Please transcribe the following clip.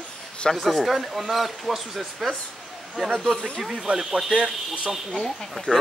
Les Ascanes, on a trois sous-espèces. Il y en a d'autres qui vivent à l'équateur, au Sankourou.